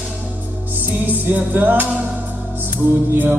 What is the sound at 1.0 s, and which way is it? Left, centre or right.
Music, right.